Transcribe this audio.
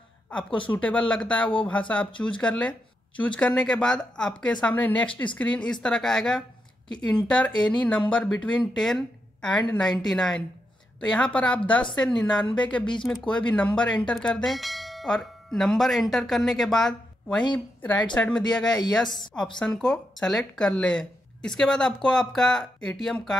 आपको सूटेबल लगता है वो भाषा आप चूज कर लें। चूज करने के बाद आपके सामने नेक्स्ट स्क्रीन इस तरह का आएगा कि enter any number between 10 and 99। तो यहाँ पर आप 10 से 99 के बीच में कोई भी नंबर एंटर कर दें और नंबर एंटर करने के बाद वहीं राइट साइड में दिया गया यस ऑप्शन को सेलेक्ट कर ले। इसके बाद आपको आपका एटीएम कार्ड।